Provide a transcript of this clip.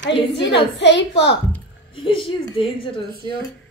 I see the paper. She's dangerous, yo.